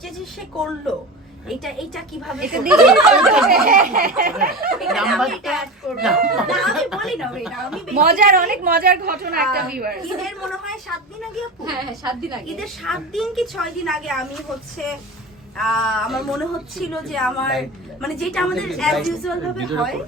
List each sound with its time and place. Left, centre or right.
1.5 s speech: centre
3.5 s a woman's voice: right
4.8 s speech: centre
8.0 s a woman's voice: right
10.2 s speech: centre